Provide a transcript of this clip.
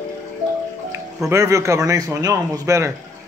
Proverbio Cabernet Sauvignon was better.